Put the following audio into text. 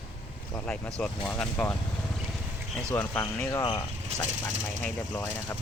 ก็ไล่มาส่วนหัวกันก่อน ในส่วนฝั่งนี้ก็ใส่ปันใหม่ให้เรียบร้อยนะครับ